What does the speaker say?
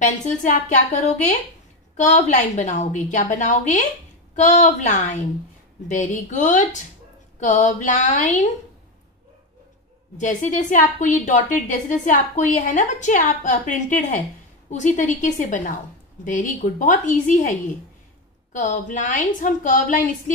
Pencil से आप क्या करोगे? कर्व लाइन बनाओगे। क्या बनाओगे? Curve line. Very good, curve line. जैसे जैसे आपको ये डॉटेड, जैसे जैसे आपको ये है ना बच्चे, आप प्रिंटेड है उसी तरीके से बनाओ। वेरी गुड, बहुत इजी है ये कर्व लाइंस। हम कर्व लाइन इसलिए